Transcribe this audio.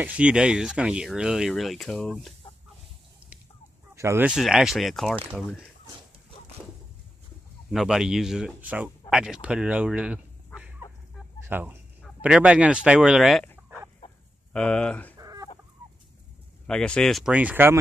Next few days, it's going to get really, really cold. So this is actually a car cover. Nobody uses it, so I just put it over them. But everybody's going to stay where they're at. Like I said, spring's coming.